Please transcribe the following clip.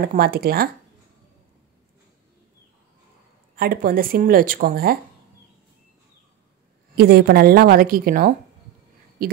மாற்றிக்கலாம். அடுப்பு வந்து சிம்மில் வச்சுக்கோங்க. இதை இப்போ நல்லா வதக்கிக்கணும். இது.